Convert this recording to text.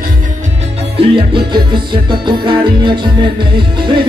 E é porque tu senta com carinha de neném.